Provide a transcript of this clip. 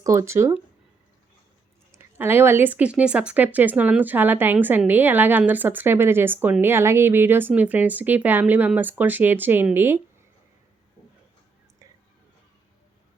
చేసుకోవచ్చు. అలాగే వల్లీస్ కిచెన్ని సబ్స్క్రైబ్ చేసిన వాళ్ళందరూ చాలా thanks అండి. అలాగే అందరూ సబ్స్క్రైబ్ అయితే చేసుకోండి. అలాగే ఈ వీడియోస్ మీ ఫ్రెండ్స్కి, ఫ్యామిలీ మెంబర్స్ కూడా షేర్ చేయండి.